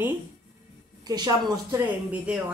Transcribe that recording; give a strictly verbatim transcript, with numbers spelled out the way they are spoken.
Que ya mostré en video.